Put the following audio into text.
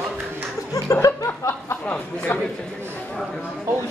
Holy.